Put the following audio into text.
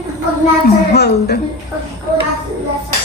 Pag nasa Mahal. Pag nasa.